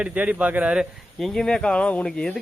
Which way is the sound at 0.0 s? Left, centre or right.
Right.